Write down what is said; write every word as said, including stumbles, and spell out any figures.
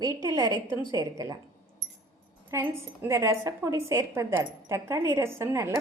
வீட்டில் அரைத்தும் சேர்க்கலாம். ஃப்ரெண்ட்ஸ், இந்த ரசப்பொடி சேர்ப்பதால் தக்காளி ரசம் நல்ல